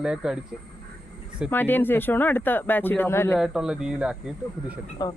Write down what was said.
വലയൊക്കെ അടിച്ച് സെറ്റ് മാറ്റിയതിന് ശേഷമാണ് അടുത്ത ബാച്ച് ഇടുന്നത്. പുതിയതായിട്ടുള്ള രീതിയിലാക്കിയിട്ട് പുതിയ ഷെഡ്.